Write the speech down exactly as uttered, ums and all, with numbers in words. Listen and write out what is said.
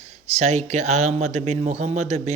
Sheikh Ahmed bin Muhammad bin.